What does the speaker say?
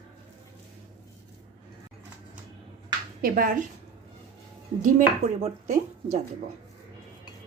এবার ডিমের পরিবর্তে যা দেব।